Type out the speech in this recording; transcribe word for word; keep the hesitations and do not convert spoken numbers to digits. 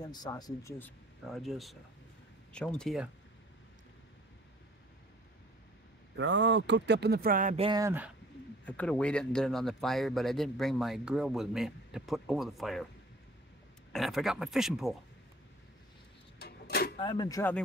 And sausages. I'll just show them to you. They're all cooked up in the frying pan. I could have waited and did it on the fire, but I didn't bring my grill with me to put over the fire. And I forgot my fishing pole. I've been traveling.